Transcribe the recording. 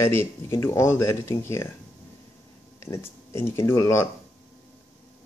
Edit. You can do all the editing here, and you can do a lot.